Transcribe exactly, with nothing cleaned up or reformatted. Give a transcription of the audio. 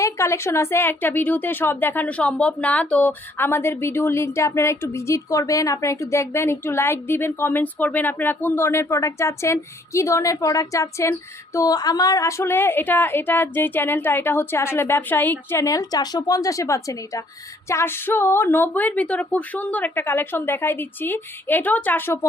Collection আছে, একটা ভিডিওতে সব দেখানো সম্ভব না। তো আমাদের ভিডিও লিঙ্কটা আপনারা একটু ভিজিট করবেন, আপনারা একটু দেখবেন, একটু লাইক দিবেন, কমেন্টস করবেন আপনারা কোন ধরনের প্রোডাক্ট চাচ্ছেন, কি ধরনের প্রোডাক্ট চাচ্ছেন। তো আমার আসলে এটা এটা যে চ্যানেলটা, এটা হচ্ছে আসলে ব্যবসায়িক চ্যানেল। চারশো পঞ্চাশে পাচ্ছেন এটা। চারশো নব্বইয়ের ভিতরে খুব সুন্দর একটা কালেকশন দেখাই দিচ্ছি, এটাও চারশো।